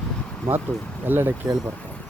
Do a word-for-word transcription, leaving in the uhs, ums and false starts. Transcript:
ಮಾತು ಎಲ್ಲೆಡೆ ಕೇಳಿ ಬರ್ತಾ ಇದೆ.